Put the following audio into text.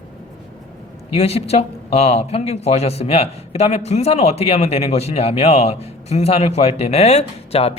이건 쉽죠? 평균 구하셨으면 그 다음에 분산은 어떻게 하면 되는 것이냐면 분산을 구할 때는 자,